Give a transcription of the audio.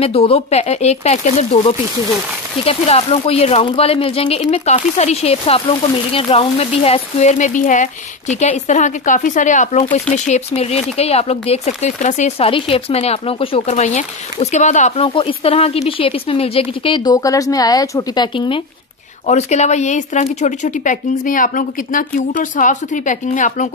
में दो दो एक पैक के अंदर दो दो पीसेज हो, ठीक है। फिर आप लोगों को ये राउंड वाले मिल जाएंगे। इनमें काफी सारी शेप्स आप लोगों को मिल रही हैं, राउंड में भी है, स्क्वायर में भी है, ठीक है। इस तरह के काफी सारे आप लोगों को इसमें शेप्स मिल रही है, ठीक है। ये आप लोग देख सकते हो, इस तरह से ये सारी शेप्स मैंने आप लोगों को शो करवाई हैं। उसके बाद आप लोगों को इस तरह की भी शेप इसमें मिल जाएगी, ठीक है। ये दो कलर्स में आया है छोटी पैकिंग में। और उसके अलावा ये इस तरह की छोटी छोटी पैकिंग्स में आप लोगों को कितना क्यूट और साफ सुथरी पैकिंग में आप लोगों को।